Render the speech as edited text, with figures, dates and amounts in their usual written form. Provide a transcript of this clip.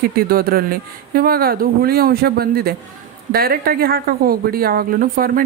ಇಟ್ಟಿದ್ದು ಅದರಲ್ಲಿ. ಇವಾಗ ಅದು ಹುಳಿ ಅಂಶ ಬಂದಿದೆ. ಡೈರೆಕ್ಟಾಗಿ ಹಾಕೋಕೆ ಹೋಗ್ಬಿಡಿ, ಯಾವಾಗಲೂ ಫರ್ಮೆಂಟ್.